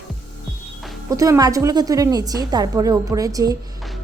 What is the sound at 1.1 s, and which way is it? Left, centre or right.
A woman's voice, centre.